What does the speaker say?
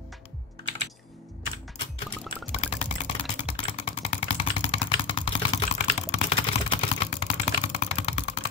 (no speech)